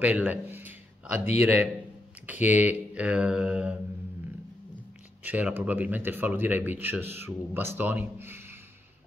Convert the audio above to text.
Pelle a dire che c'era probabilmente il fallo di Rebic su Bastoni.